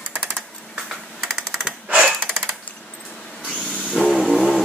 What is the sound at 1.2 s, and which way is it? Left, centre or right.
Typewriter, centre.